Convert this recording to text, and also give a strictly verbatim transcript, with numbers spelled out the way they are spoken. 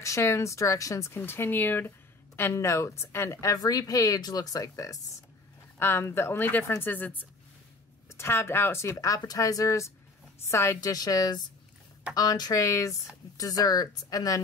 Directions, directions continued, and notes. And every page looks like this. Um, the only difference is it's tabbed out, so you have appetizers, side dishes, entrees, desserts, and then